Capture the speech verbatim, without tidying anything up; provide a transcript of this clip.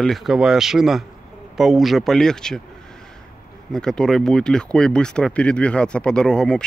Легковая шина поуже, полегче, на которой будет легко и быстро передвигаться по дорогам общего.